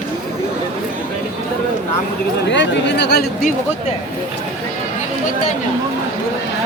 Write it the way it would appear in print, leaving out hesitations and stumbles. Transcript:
বিভিন্ন খালি দিব করতে।